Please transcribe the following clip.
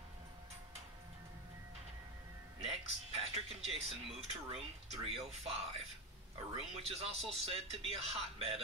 Next, Patrick and Jason move to room 305, a room which is also said to be a hotbed.